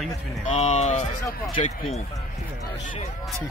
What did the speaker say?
Jake Paul.